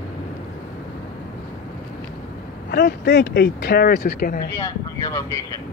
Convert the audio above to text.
I don't think a terrorist is gonna. From your location.